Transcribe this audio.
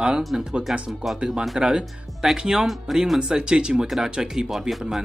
និងធ្វើការសម្គាល់ទិសបានត្រូវតែខ្ញុំរៀងមិនសូវជិះជាមួយក្តារចុច keyboard វាប៉ុន្មាន។